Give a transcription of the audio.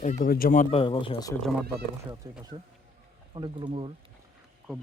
একভাবে জমাট ভাবে বসে আছে, জমাট বাঁধে বসে আছে। এই পাশে অনেকগুলো ময়ূর খুব।